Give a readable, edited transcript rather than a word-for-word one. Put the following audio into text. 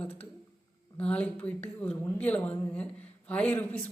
பார்த்துட்டு நாளைக்கு போயிட்டு ஒரு உண்டியலை வாங்குங்க. 5 ருபீஸ்.